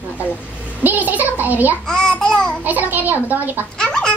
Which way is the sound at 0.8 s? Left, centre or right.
Right.